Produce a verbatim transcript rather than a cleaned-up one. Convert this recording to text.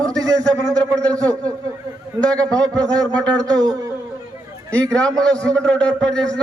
పూర్తి చేసే మనందరూ కూడా తెలుసు. ఇందాక భవప్రసాద్ గారు మాట్లాడుతూ ఈ గ్రామంలో సిమెంట్ రోడ్డు ఏర్పాటు చేసిన.